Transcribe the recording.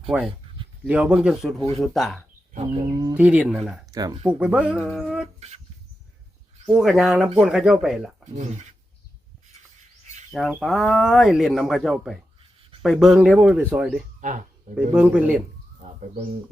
ห่วยเหลียวเบิ่งจนสุดหูสุดตา ครับผม ที่ดินนั่นน่ะ ครับ ปลูกไปเบิดปูกับยางน้ำก้นเข้าเจ้าไปล่ะ ยางไปเล่นน้ำเข้าเจ้าไป ไปเบิ่งเด้บ่ไปซอยเด้ ไปเบิ่งไปเล่น ไปเบิ่ง